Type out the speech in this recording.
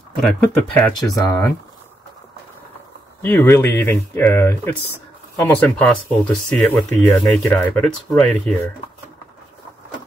But I put the patches on. You really even, it's almost impossible to see it with the naked eye, but it's right here.